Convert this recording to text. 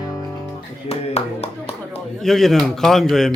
여기는 가암교회.